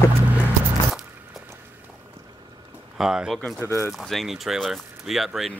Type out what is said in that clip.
Hi. Welcome to the Zany trailer. We got Braden.